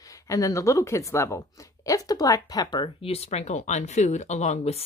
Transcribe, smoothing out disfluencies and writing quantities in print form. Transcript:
And then the little kids level. If the black pepper you sprinkle on food along with